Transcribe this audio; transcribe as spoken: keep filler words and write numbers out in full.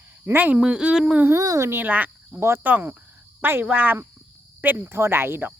ในมืออื่นมือฮื้อนี่ละบ่ต้องไปว่าเป็นเท่าใดดอก